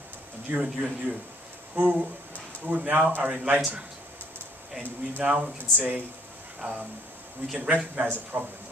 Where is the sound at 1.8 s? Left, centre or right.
Right.